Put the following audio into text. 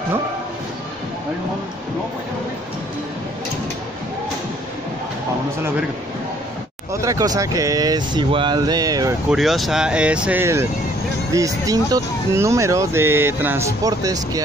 ¿No? Ay, no mames. No, güey, ya no, güey. Vámonos a la verga. Otra cosa que es igual de curiosa es el distinto número de transportes que